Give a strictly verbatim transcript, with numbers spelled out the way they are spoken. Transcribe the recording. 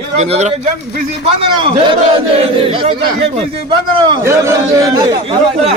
BC బంధనం, BC బంధనం.